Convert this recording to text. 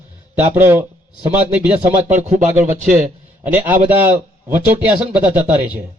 તો આપણો સમાજ નહીં, બીજા સમાજ પણ ખૂબ આગળ વધશે અને આ બધા વચોટિયા છે ને બધા જતા રહે છે.